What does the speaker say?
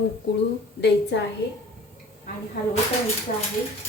उकळू द्यायचं आहे आणि हलवत राहायचं आहे.